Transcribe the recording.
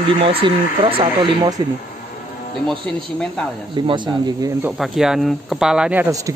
Limosin cross atau limosin? Limosin simental ya. Limosin gigi. Untuk bagian kepala ini ada sedikit.